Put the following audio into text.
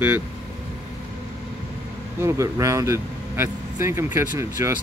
A little bit rounded. I think I'm catching it just